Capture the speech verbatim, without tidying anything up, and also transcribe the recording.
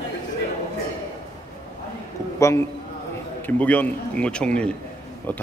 국방 김부겸 국무총리.